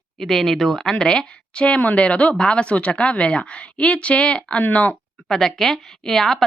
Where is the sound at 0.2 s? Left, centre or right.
Centre; by 4.9 s left.